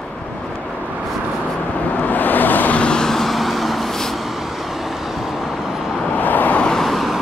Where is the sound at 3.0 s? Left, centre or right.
Centre.